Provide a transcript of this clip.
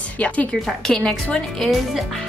Yeah, take your time. Okay, next one is